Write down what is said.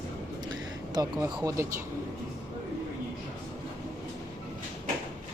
Так виходить.